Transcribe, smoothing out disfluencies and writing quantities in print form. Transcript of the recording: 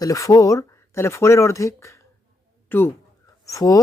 তাহলে 4, তাহলে 4-এর অর্ধেক 2, 4।